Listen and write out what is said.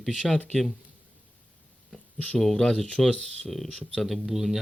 Печатки, що в разі чогось, щоб це не було.